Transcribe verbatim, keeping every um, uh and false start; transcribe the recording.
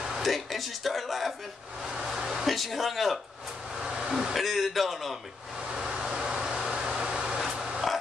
And she started laughing. And she hung up. And it dawned on me. I